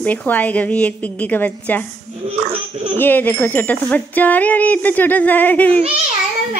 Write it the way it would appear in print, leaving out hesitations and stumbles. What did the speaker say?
देखो आएगा भी एक पिग्गी का बच्चा। ये देखो छोटा सा बच्चा, अरे अरे इतना छोटा सा है।